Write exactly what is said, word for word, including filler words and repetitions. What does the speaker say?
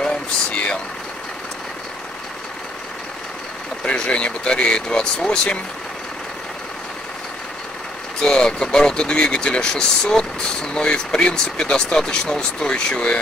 Всем. Напряжение батареи двадцать восемь. Так, обороты двигателя шестьсот, ну и в принципе достаточно устойчивые.